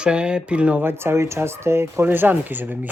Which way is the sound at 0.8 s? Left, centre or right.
Right.